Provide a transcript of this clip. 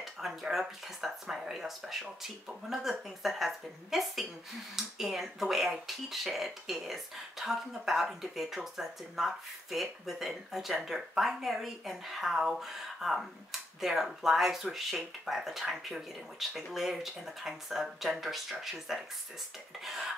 On Europe because that's my area of specialty. But one of the things that has been missing in the way I teach it is talking about individuals that did not fit within a gender binary and how their lives were shaped by the time period in which they lived and the kinds of gender structures that existed.